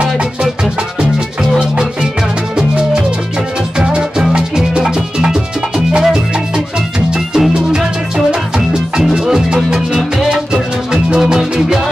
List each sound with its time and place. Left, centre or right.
2.5 s music: centre